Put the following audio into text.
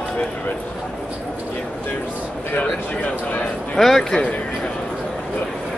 Okay.